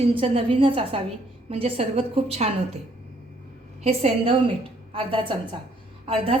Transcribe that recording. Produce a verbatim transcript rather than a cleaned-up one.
चिंच नवीनच असावी, म्हणजे सरबत खूप छान होते. हे सेंधव मीठ अर्धा चमचा, अर्धा.